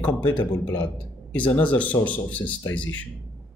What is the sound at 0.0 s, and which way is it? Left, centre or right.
Speech, left.